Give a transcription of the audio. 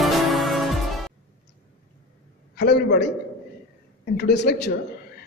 Hello everybody. In today's lecture,